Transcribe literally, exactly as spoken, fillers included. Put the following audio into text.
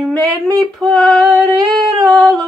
You made me put it all